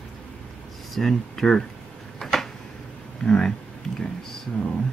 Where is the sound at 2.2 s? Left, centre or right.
Centre.